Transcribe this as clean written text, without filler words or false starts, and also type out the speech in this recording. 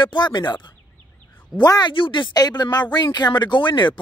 Apartment up? Why are you disabling my Ring camera to go in the